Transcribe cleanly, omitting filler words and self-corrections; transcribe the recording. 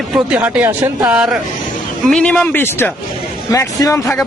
প্রতি হাটে আসেন তার মিনিমাম 20টা, ম্যাক্সিমাম থাকে।